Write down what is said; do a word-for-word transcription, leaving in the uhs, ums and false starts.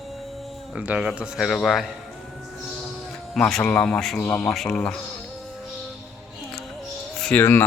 Dargah to sairo bai. Mashallah, mashallah, mashallah. Fir.